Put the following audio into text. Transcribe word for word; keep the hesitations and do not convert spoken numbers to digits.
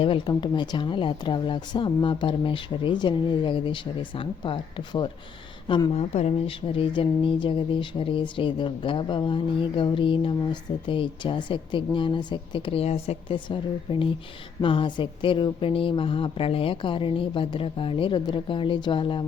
Welcome to my channel Yatra vlogs. అమ్మ పరమేశ్వరి జనని Jagadeeswari song part four. అమ్మ పరమేశ్వరి జనని జగదీశ్వరి శ్రీ దుర్గా భవానీ గౌరీ నమోస్తుతే. ఇచ్ఛాశక్తి జ్ఞానశక్తి క్రియాశక్తి స్వరూపిణి మహాశక్తి రూపిణి మహాప్రళయకారిణి భద్రకాళి రుద్రకాళి జ్వాల.